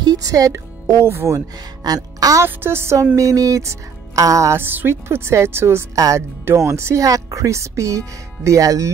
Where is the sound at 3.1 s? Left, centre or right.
Right.